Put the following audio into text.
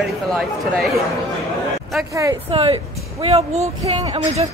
Ready for life today. Okay, so we are walking and we just